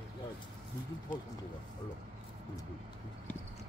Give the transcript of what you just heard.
야, 물 좀 퍼, 성도가. 얼른. 물.